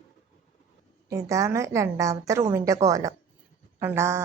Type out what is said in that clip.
ഇതാണ് രണ്ടാമത്തെ റൂമിന്റെ കോലം. കണ്ടാ?